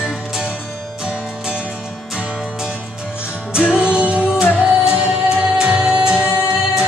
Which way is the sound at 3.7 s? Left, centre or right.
Centre.